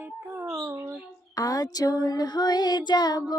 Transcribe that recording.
তোর আঁচল হয়ে যাব।